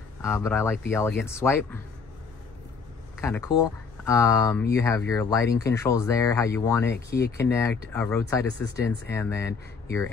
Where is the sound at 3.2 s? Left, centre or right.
Centre.